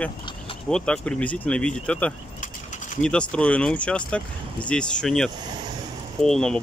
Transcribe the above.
Вот так приблизительно видит. Это недостроенный участок. Здесь еще нет полного.